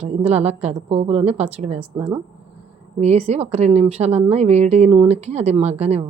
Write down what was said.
ఇందులో అలా కాదు, పోపులోనే పచ్చడి వేస్తున్నాను. వేసి ఒక 2 నిమిషాలన్నా వేడి నూనెకి అది మగ్గనివ్వాలి.